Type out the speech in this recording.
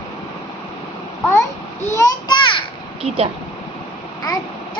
ওই ইয়েটা। কিটা?